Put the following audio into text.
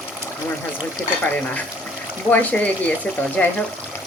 আমার হাজব্যান্ড খেতে পারে না, বয়স হয়ে গিয়েছে তো। যাই হোক।